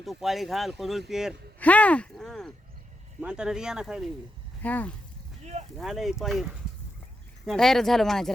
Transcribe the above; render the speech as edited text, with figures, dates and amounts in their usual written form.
तू पाळी घाल, कोडूळ पेर. हा. हा, म्हणताना रियाना खायला इकडे. हा. झालंय पाय. तयार झालं म्हणायचं.